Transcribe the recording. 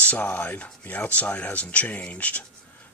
Side. The outside hasn't changed.